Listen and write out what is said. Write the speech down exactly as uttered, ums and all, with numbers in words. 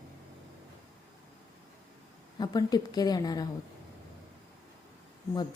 आपण टिपके देणार आहोत. मध्ये.